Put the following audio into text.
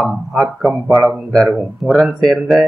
ஆக்கம் பலவும் தருவும். முரண் சேர்ந்த.